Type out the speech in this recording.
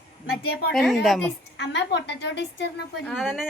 മറ്റേ എന്താ? അമ്മ പൊട്ടറ്റോ ട്വിസ്റ്ററിനെ പോലെ. അതന്നെ.